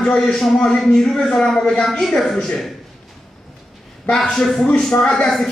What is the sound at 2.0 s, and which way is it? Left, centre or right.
Speech, centre.